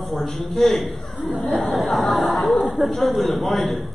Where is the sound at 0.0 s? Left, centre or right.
Centre.